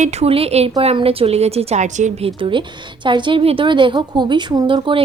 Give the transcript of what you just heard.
ঠুলে এরপর আমরা চলে গেছি চার্চের ভেতরে। চার্চের ভেতরে দেখো খুবই সুন্দর করে।